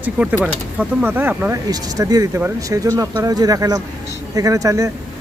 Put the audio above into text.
করতে পারেন। প্রথম মাথায় আপনারা স্টিচটা দিয়ে দিতে পারেন। সেই জন্য আপনারা ওই যে দেখাইলাম, এখানে চাইলে।